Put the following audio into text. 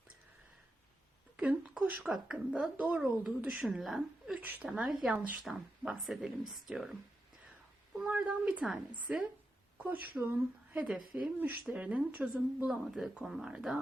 Bugün koçluk hakkında doğru olduğu düşünülen 3 temel yanlıştan bahsedelim istiyorum. Bunlardan bir tanesi, koçluğun hedefi müşterinin çözüm bulamadığı konularda